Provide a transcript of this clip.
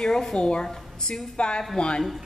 04 251.